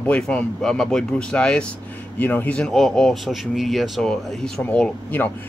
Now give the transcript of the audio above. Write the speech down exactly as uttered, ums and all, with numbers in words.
Boy from uh, my boy Bruce Zayas. You know, he's in all, all social media, so he's from all, you know.